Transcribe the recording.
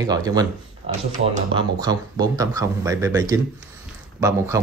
Gọi cho mình ở số phone là 310 480 7779, 310.